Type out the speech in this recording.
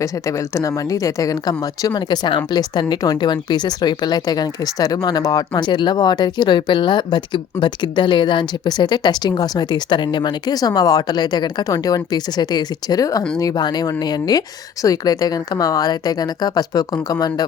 అయితే వెళ్తున్నామండి. ఇదైతే కనుక మచ్చు మనకి శాంపుల్ ఇస్తారండి. 21 పీసెస్ రొయ్య పిల్ల అయితే కనుక ఇస్తారు. మన చెర్ల వాటర్కి రొయ్య పిల్ల బతికిద్దా లేదా అని చెప్పేసి అయితే టెస్టింగ్ కోసం అయితే ఇస్తారండి మనకి. సో మా వాటర్లో అయితే కనుక 21 పీసెస్ అయితే వేసి ఇచ్చారు. అన్నీ బాగానే ఉన్నాయండి. సో ఇక్కడైతే కనుక మా వారైతే కనుక పసుపు కుంకుమ.